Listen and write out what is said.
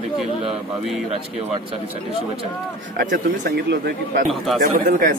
देखील भावी राजकीय वाटचालीसाठी शुभेच्छा देतो. अच्छा, तुम्ही सांगितलं होतं की नव्हतं असं. त्याबद्दल काय?